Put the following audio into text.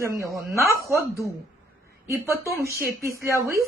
Його на ходу. І потім ще після.